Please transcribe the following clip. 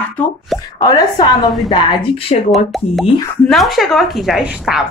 Olha só a novidade que chegou aqui. Não chegou aqui, já estava.